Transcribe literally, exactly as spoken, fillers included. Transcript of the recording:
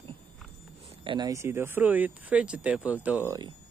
And I see the fruit vegetable toy.